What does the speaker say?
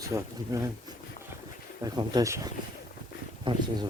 Econ też.